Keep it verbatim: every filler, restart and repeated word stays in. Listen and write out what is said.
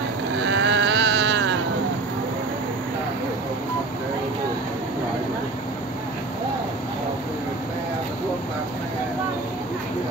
(no speech)